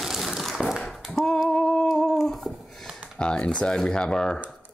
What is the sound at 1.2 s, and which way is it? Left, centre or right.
Humming, centre.